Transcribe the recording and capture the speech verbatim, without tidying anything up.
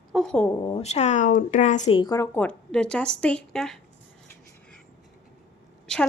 โอ้โห ชาวราศีกรกฎ The Justice นะ ฉ